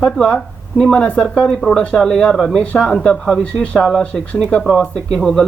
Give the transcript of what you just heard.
ಅಥವಾ ನಿಮ್ಮನ್ನ ಸರ್ಕಾರಿ ಪ್ರೌಢಶಾಲೆಯ ರಮೇಶ ಅಂತ ಭಾವಿಸಿ ಶಾಲಾ ಶೈಕ್ಷಣಿಕ ಪ್ರವಾಸಕ್ಕೆ ಹೋಗಲು.